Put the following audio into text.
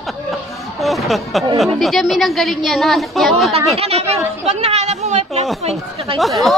Si Jamin ang galing niya, nahanap niya agad. Pag nahanap mo, may plus points ka kay sir.